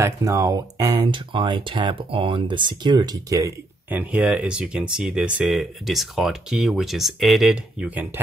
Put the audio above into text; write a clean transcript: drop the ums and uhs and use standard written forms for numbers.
Back now, and I tap on the security key, and here, as you can see, there's a Discord key which is added. You can tap.